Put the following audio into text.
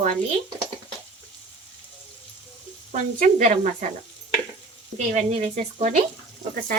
కొంచెం గరం మసాలా, ఇంకా ఇవన్నీ వేసేసుకొని ఒకసారి.